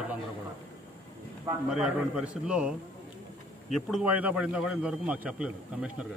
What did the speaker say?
అందరూ కూడా. మరి అటువంటి పరిస్థితుల్లో ఎప్పుడు వాయిదా పడిందో కూడా ఇంతవరకు మాకు చెప్పలేదు కమిషనర్ గారు.